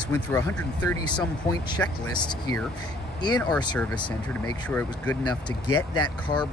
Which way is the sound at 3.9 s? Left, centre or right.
Centre.